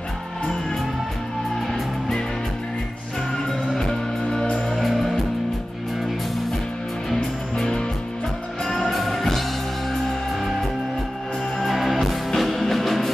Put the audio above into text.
(no speech)